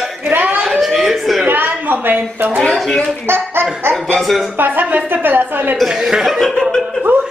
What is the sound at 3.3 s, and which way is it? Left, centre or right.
Speech, right.